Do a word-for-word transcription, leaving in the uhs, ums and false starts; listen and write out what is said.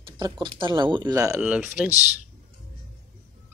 Para cortar la, la, la, el French.